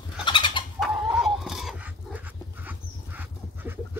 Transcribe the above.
(no speech)